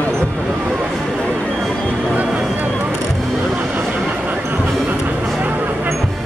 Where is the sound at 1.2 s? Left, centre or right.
Left.